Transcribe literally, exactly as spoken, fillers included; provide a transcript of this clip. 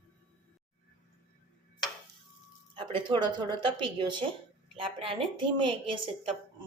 આપણે થોડો થોડો તપી ગયો છે, એટલે આપણે આને ધીમે ગેસે તપ.